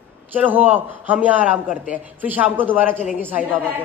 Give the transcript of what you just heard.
चलो हो आओ, हम यहाँ आराम करते हैं, फिर शाम को दोबारा चलेंगे साईं बाबा के।